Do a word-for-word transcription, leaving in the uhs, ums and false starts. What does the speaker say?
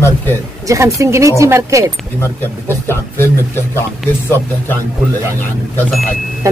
ماركات. دي خمسين جنيه، دي ماركات. دي ماركات بتحكي عن فيلم، بتحكي عن قصة، بتحكي عن كل يعني عن كذا حاجة.